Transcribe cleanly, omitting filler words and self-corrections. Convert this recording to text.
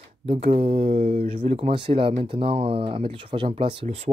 Donc je vais le commencer là maintenant à mettre le chauffage en place le soir.